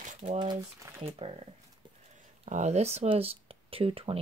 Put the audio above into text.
Was paper. This was $2.20.